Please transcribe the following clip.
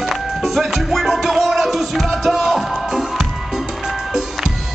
Faites du bruit, Montereau, on a tous eu 20 ans.